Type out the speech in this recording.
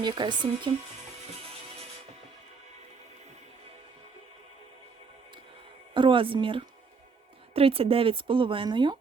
М'якесенькі. Розмір 39,5.